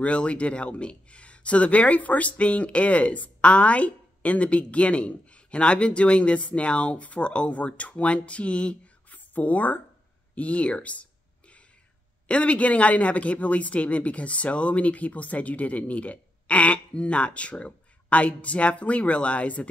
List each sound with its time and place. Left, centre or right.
0.0 s speech: left
9.1 s a sound: left
10.3 s speech: left
12.3 s speech: left